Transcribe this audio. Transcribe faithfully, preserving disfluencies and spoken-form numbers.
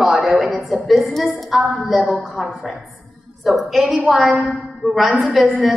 And it's a business up-level conference. So anyone who runs a business